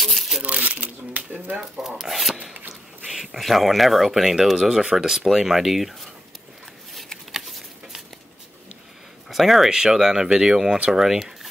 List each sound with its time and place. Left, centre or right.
0.0 s crumpling: centre
0.4 s shuffling cards: right
1.6 s speech: centre
2.7 s a sound: centre
3.3 s speech: centre
6.9 s a sound: centre
9.3 s speech: centre